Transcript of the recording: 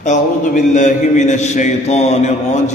أعوذ بالله من الشيطان الرجيم.